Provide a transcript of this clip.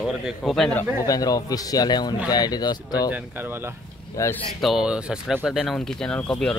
और देखो। भूपेंद्र, भूपेंद्र ऑफिशियल है उनकी आईडी दोस्तों। जानकार वाला। यस, तो सब्सक्राइब कर देना उनकी चैनल को भी और।